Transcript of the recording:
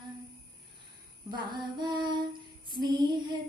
വാവാ സ്നേഹ.